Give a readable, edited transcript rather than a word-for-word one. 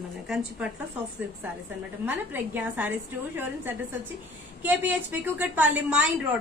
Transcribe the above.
మన కంచిపట్ల soft silk saris అనమాట. మన ప్రజ్ఞా సారీస్ 2 షోరూమ్స్ అడ్రస్ వచ్చి KPHB Kukatpally main road.